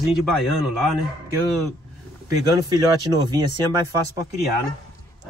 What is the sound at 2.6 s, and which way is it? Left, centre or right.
Speech, centre.